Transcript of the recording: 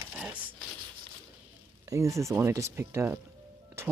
This. I think this is the one I just picked up.